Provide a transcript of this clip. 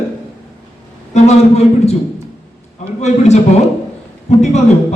നമ്മൾ അവർ പോയി പിടിച്ചു. അവർ പോയി പിടിച്ചപ്പോ കുട്ടി പറഞ്ഞു.